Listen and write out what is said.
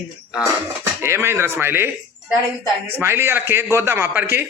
ఏమైందిరా smiley? Smiley, అలా cake కోద్దాం అప్పటికి.